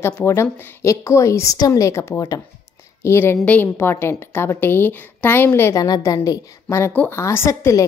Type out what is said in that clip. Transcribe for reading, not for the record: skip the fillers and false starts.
లేకపోవడం, ఎక్కువ ఇష్టం లేకపోవటం, ఈ రెండే ఇంపార్టెంట్. కాబట్టి టైం లేదనద్దండి, మనకు ఆసక్తి.